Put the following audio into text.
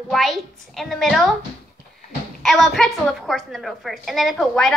White in the middle. And well, pretzel, of course, in the middle first. And then I put white.